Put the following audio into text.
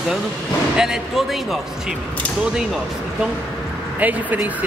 Ela é toda inox, time, toda inox. Então é diferenciado.